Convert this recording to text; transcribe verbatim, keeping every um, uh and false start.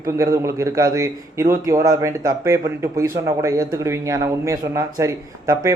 உங்களுக்கு இருக்காது. இருபத்தி ஓராவது பாயிண்ட், தப்பே பண்ணிட்டு பொய் சொன்னால் கூட ஏற்றுக்கிடுவீங்க. ஆனால் உண்மையை சொன்னால் சரி தப்பே.